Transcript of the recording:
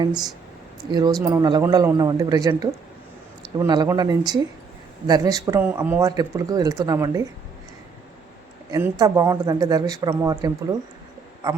Friends, ఈరోజు మనం నల్గొండలో ఉన్నామండి. ప్రజెంట్ ఇప్పుడు నల్గొండ నుంచి ధర్మేశ్వరం అమ్మవారి టెంపుల్కి వెళ్తున్నామండి. ఎంత బాగుంటుందంటే ధర్మేశ్వరం అమ్మవారి టెంపుల్.